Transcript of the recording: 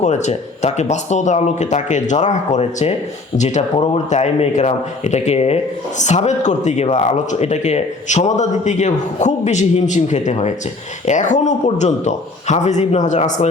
করেছে, তাকে বাস্তবতার আলোকে তাকে জরাহ করেছে, যেটা পরবর্তী আইমে কেরাম এটাকে সাবেত করতে গিয়ে বা এটাকে সমাধান দিতে গিয়ে খুব বেশি হিমশিম খেতে হয়েছে। এখনও পর্যন্ত হাফিজ ইবনে হাজার আসকালানী।